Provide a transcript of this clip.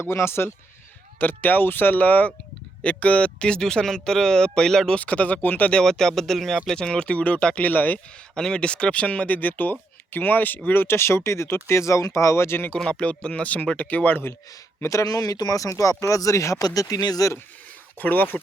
लागवण असेल तर त्या ऊसाला एक 30 दिवसानंतर पहिला डोस खताचा कोणता द्यावा त्याबद्दल मी आपल्या चॅनलवरती व्हिडिओ टाकलेला आहे आणि मी डिस्क्रिप्शनमध्ये देतो किंवा व्हिडिओच्या शेवटी देतो, ते जाऊन पाहावा, जेणेकरून आपल्या उत्पन्नात 100% वाढ होईल. मित्रांनो, मी तुम्हाला सांगतो, आपल्याला जर ह्या पद्धतीने जर खोडवा फुट.